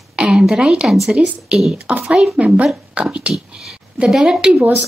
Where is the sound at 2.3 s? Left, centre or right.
Right.